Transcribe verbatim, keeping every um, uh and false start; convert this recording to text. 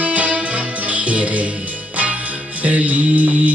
Quiere feliz.